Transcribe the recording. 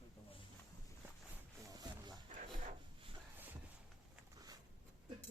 Ito, ano ba?